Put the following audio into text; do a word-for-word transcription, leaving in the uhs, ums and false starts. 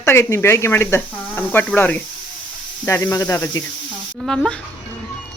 ಆಗೈತಿ ನೀ ಬೆಳಗ್ಗೆ ಮಾಡಿದ್ದ, ಅದನ್ನ ಕೊಟ್ಬಿಡು ಅವ್ರಿಗೆ, ದಾದಿ ಮಗ ದಾದಾಜಿಗೆ. ನಮ್ಮಮ್ಮ.